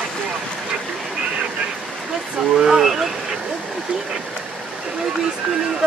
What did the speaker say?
That's Ouais. Oh, look here. Maybe he's cleaning the